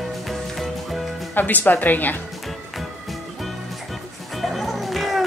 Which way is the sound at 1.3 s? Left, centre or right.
Left.